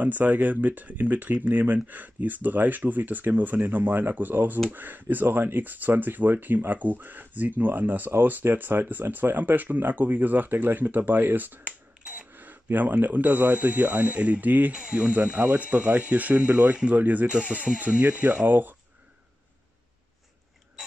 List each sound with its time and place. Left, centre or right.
0.0 s speech: right
11.6 s finger snapping: right
12.7 s speech: right
14.7 s speech: right
15.0 s speech: right
17.3 s speech: right
17.7 s speech: right